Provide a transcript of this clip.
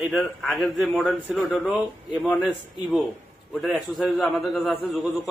এটার আগের যে মডেল ছিল ওটা হলো M1S Evo, ওটার অ্যাক্সেসরিজ আমাদের কাছে আছে, যোগাযোগ।